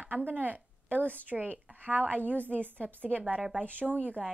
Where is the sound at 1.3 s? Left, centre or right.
Right.